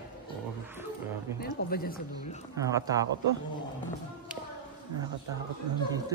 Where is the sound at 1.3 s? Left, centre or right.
Left.